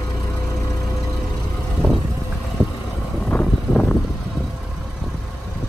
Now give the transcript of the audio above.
(no speech)